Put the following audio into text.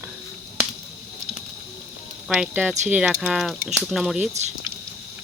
কয়েকটা ছিঁড়ে রাখা শুকনো মরিচ।